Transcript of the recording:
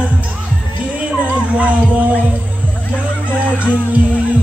Ginagawa ng.